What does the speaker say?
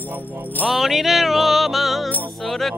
Only the romance of the.